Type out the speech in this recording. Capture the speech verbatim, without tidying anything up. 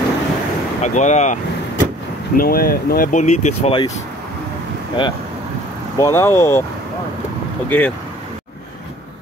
Agora não é, não é bonito esse falar isso. É. Bora lá, ô, ô guerreiro.